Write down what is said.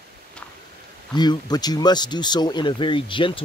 But you must do so in a very gentle